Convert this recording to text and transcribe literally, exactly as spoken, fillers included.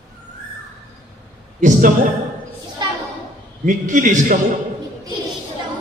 ఇష్టము, మిక్కిలి ఇష్టము.